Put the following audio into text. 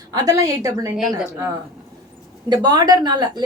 அதெல்லாம் 899 தானே? இந்த பார்டர்னால.